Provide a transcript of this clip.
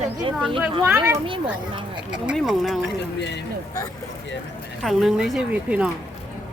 ที่นอนด้วยหัว มีหมองนั่งอ่ะ บ่มีหม่องนั่งพี่น้องครั้งหนึ่งในชีวิตพี่น้อง